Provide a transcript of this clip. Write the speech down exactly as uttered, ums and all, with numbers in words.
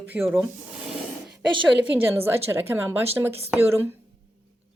Yapıyorum. Ve şöyle fincanınızı açarak hemen başlamak istiyorum.